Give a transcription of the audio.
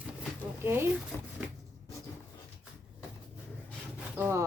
Okay? Oh.